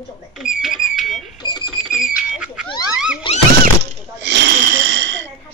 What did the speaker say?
种的一家连锁餐厅，而且是吸引不到2个星期。再来，它。